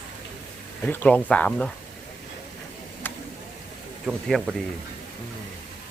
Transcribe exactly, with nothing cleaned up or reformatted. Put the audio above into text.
อันนี้คลองสามเนาะ ช่วงเที่ยงพอดี